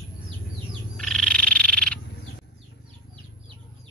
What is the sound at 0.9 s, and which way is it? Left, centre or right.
Frog, centre.